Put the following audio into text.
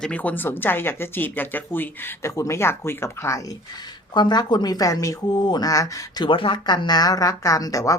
จะมีคนสนใจอยากจะจีบอยากจะคุย แต่คุณไม่อยากคุยกับใคร ความรักคุณมีแฟนมีคู่นะคะถือว่ารักกันนะรักกันแต่ว่า